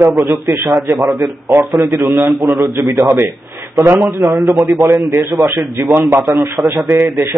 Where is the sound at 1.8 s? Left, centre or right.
Right.